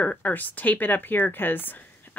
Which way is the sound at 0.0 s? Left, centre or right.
Left.